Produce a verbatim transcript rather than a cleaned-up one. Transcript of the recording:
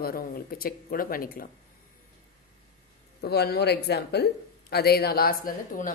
வரும் உங்களுக்கு. செக் கூட பண்ணிக்கலாம். இப்போ one more example, அதே தான், லாஸ்ட்லேருந்து டூ.